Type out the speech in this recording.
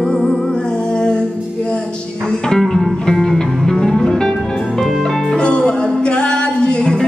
I've got you. Oh, I've got you.